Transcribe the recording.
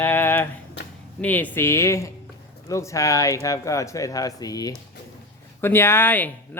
นี่สี ลูกชายครับก็ช่วยทาสี คุณยาย